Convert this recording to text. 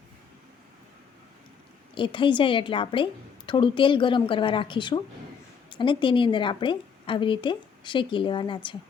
એ થઈ જાય એટલે આપણે થોડું તેલ ગરમ કરવા રાખીશું અને તેની અંદર આપણે આવી રીતે શેકી લેવાના છે.